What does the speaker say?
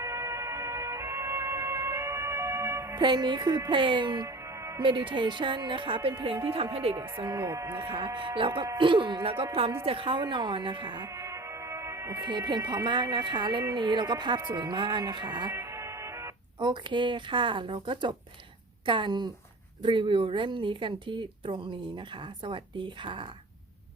เพลงนี้คือเพลง meditation นะคะ เป็นเพลงที่ทำให้เด็กๆสงบนะคะ แล้วก็พร้อมที่จะเข้านอนนะคะ โอเค เพลงเพราะมากนะคะ เล่มนี้แล้วก็ภาพสวยมากนะคะ โอเคค่ะ เราก็จบ การ รีวิวเล่มนี้กันที่ตรงนี้นะคะ สวัสดีค่ะ